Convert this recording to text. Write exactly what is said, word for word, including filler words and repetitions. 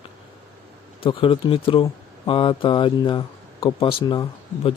તો ખેડૂત મિત્રો, આ હતા આજના કપાસના બજાર.